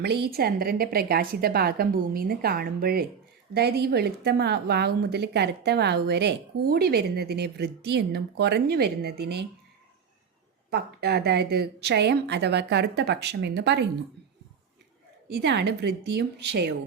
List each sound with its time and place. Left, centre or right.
0.0 s a woman's voice: right
10.7 s a woman's voice: right
15.4 s a woman's voice: right